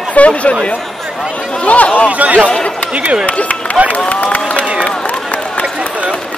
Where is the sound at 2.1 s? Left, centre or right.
Right.